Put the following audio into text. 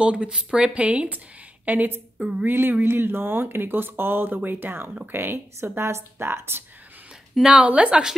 Gold with spray paint, and it's really, really long and it goes all the way down. Okay, so that's that. Now let's actually